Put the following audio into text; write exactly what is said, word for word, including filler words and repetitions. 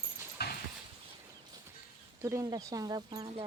तुरींला शेंगा पण आल्या.